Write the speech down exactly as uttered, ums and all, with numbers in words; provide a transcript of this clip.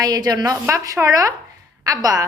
এই জন্য। বাপ সর আব্বা।